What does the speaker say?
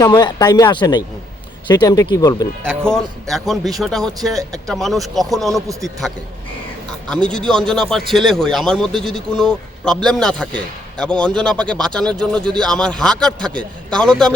সময় টাইমে আসে নাই, সেই টাইমটা কি বলবেন? এখন এখন বিষয়টা হচ্ছে একটা মানুষ কখন অনুপস্থিত থাকে। আমি যদি অঞ্জনা আপার ছেলে হই, আমার মধ্যে যদি কোনো প্রবলেম না থাকে এবং অঞ্জনা আপাকে বাঁচানোর জন্য যদি আমার হাহাকার থাকে, তাহলে তো আমি